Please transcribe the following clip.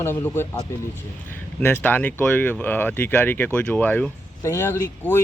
અમે લોકોએ આપેલી છે. ને સ્થાનિક કોઈ અધિકારી કે કોઈ જોવા આવ્યું? ત્યાં આગળ કોઈ.